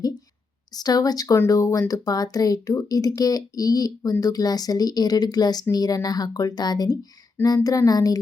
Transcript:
Stove ಹಚ್ಕೊಂಡು ಒಂದು ಪಾತ್ರೆ ಇಟ್ಟು ಇದಕ್ಕೆ ಈ ಒಂದು ಗ್ಲಾಸಲ್ಲಿ 2 ಗ್ಲಾಸ್ ನೀರನ್ನು ಹಾಕ್ಕೊಳ್ತಾ ಇದ್ದೀನಿ. ನಂತರ ನಾನಿಲ್ಲಿ.